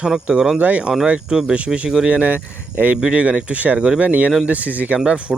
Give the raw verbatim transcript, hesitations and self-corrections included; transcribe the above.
শনাক্তকরণ যায়। ওনারা একটু বেশি বেশি করে এনে এই ভিডিও গান একটু শেয়ার করবেন। ইয়েন হল সিসি ক্যামেরার।